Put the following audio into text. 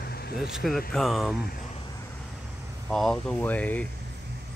It's going to come all the way.